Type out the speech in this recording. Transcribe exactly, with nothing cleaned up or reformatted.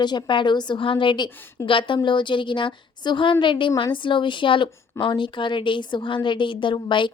చెప్పాడు సుహాన్ రెడ్డి. గతంలో జరిగిన సుహాన్ రెడ్డి మనసులో విషయాలు. మౌనికారెడ్డి, సుహాన్ రెడ్డి ఇద్దరు బైక్.